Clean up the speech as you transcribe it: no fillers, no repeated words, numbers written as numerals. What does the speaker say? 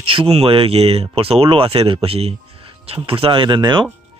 죽은 거예요. 이게 벌써 올라왔어야 될 것이. 참 불쌍하게 됐네요.